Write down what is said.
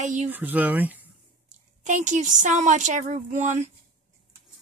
For Zoe. Thank you so much, everyone.